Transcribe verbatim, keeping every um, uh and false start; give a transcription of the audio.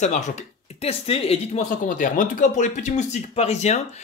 Ça marche. Donc testez et dites-moi ça en commentaire. Mais en tout cas, pour les petits moustiques parisiens,